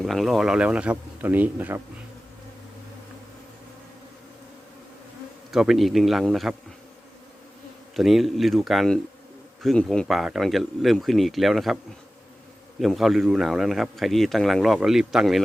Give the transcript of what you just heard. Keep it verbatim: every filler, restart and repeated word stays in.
รังล่อเราแล้วนะครับ ตอนนี้นะครับ ก็เป็นอีกหนึ่งรังนะครับ ตอนนี้ฤดูกาล ผึ้งโพรงป่ากำลังจะเริ่มขึ้นอีกแล้วนะครับ เริ่มเข้าฤดูหนาวแล้วนะครับ ใครที่ตั้งรังลอกก็รีบตั้งเลยนะ